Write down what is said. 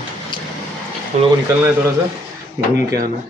हम लोग को निकलना है, थोड़ा सा घूम के आना है।